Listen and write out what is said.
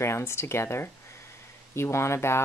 Strands together. You want about